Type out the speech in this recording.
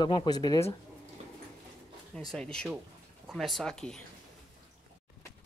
Alguma coisa, beleza? É isso aí, deixa eu começar aqui.